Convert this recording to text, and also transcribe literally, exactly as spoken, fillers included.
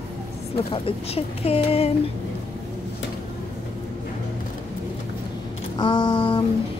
Let's look at the chicken. Um.